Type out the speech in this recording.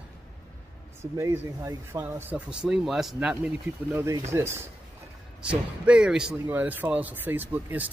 It's amazing how you can find out stuff on Slingmods. Not many people know they exist. So Bay Area Sling Riders, follow us on Facebook, Instagram.